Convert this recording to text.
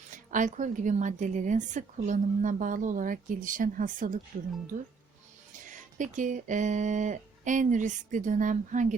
Alkol gibi maddelerin sık kullanımına bağlı olarak gelişen hastalık durumudur. Peki en riskli dönem hangi